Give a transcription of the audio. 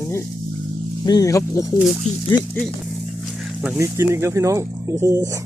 นี่ครับโอ้โห หลังนี้กินอีกแล้วพี่น้องโอ้โห